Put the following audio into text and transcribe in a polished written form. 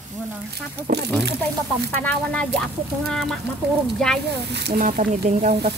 Wala. Tapos madi ko pa'y mapampanawan na di ako nga maturog jayon. Yung mga pamidin ka kung.